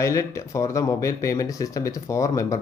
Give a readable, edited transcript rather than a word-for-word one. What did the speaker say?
Pilot for the mobile payment system with 4 member.